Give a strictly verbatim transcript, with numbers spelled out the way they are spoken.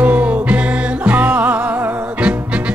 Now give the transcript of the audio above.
Broken heart.